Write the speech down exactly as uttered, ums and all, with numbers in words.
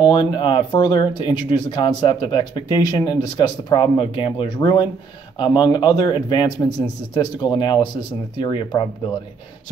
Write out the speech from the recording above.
On uh, further to introduce the concept of expectation and discuss the problem of gambler's ruin, among other advancements in statistical analysis and the theory of probability. So